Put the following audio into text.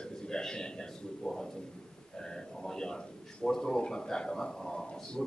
Nemzetközi versenyeken szurkolhatunk a magyar sportolóknak, tehát a.